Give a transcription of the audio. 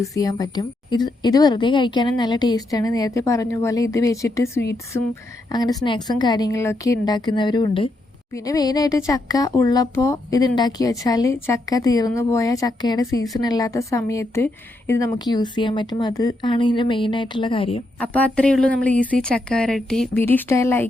Use ചെയ്യാൻ പറ്റും. ഇത് വെറുതെ കഴിക്കാനും നല്ല ടേസ്റ്റാണ്. നേരത്തെ പറഞ്ഞ പോലെ ഇത് വെച്ചിട്ട് സ്വീറ്റ്സും അങ്ങനെ സ്നാക്സും കാര്യങ്ങളിലൊക്കെ ഉണ്ടാക്കുന്നവരും ഉണ്ട്. പിന്നെ മെയിനായിട്ട് ചക്ക ഉള്ളപ്പോൾ ഇതുണ്ടാക്കി വെച്ചാൽ ചക്ക തീർന്നു പോയ ചക്കയുടെ സീസൺ അല്ലാത്ത സമയത്ത് ഇത് നമുക്ക് യൂസ് ചെയ്യാൻ പറ്റും. അത് ആണ് ഇതിന്റെ മെയിനായിട്ടുള്ള കാര്യം. അപ്പോൾ അത്രയേ ഉള്ളൂ നമ്മൾ ഈസി ചക്ക വരട്ടി. വീഡിയോ ഇഷ്ടമായ ലൈക്ക്.